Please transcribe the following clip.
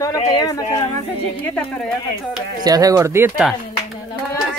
Todo lo que llevan, no se la hace chiquita, pero ya con todo lo que Se hace gordita.